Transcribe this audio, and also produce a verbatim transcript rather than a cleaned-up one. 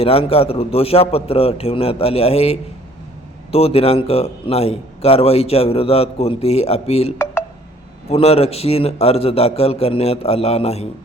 दिनांकात दोषापत्र ठेवण्यात आले आहे तो दिनांक नाही. कारवाईच्या विरोधात कोणतेही अपील, पुनरीक्षण अर्ज दाखल करण्यात आला नाही.